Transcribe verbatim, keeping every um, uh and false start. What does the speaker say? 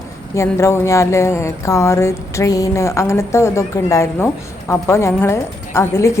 യന്ത്ര ഊഞ്ഞാൽ, car, train, അങ്ങനത്തെ ഇതൊക്കെ ഉണ്ടായിരുന്നു. അപ്പോൾ ഞങ്ങൾ അതിൽ.